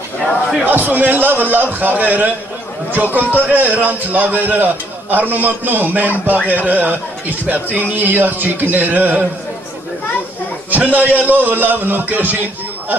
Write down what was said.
Ասում են լավ-լավ խաղերը, ջոկում տղերանց լավերը, առնում մտնում են բաղերը, Էջմիածինի աղջիկները։ Չնայելով լավն ու գեշին։